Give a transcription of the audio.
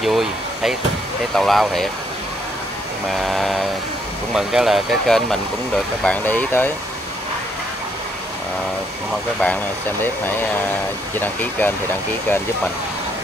Vui, thấy tào lao thiệt. Nhưng mà cũng mừng cái là cái kênh mình cũng được các bạn để ý tới. Mong các bạn xem clip hãy chưa đăng ký kênh thì đăng ký kênh giúp mình.